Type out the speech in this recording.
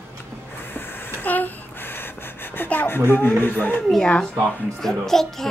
What if you use like stock instead of